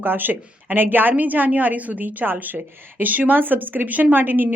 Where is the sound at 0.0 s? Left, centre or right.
Right.